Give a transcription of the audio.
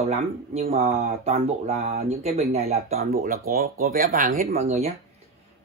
Lắm, nhưng mà toàn bộ là những cái bình này là toàn bộ là có vẽ vàng hết mọi người nhé.